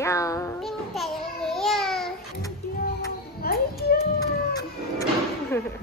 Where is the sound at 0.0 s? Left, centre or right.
Centre.